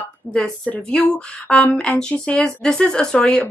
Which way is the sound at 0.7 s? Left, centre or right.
Left.